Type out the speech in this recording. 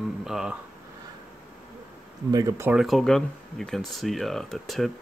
Megaparticle gun. You can see the tip.